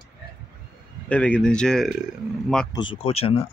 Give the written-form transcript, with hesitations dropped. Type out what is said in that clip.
Eve gidince makbuzu, koçanı.